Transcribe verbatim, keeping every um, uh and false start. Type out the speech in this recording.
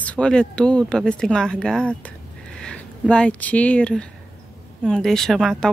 Folhas tudo pra ver se tem largata. Vai, tira. Não deixa matar o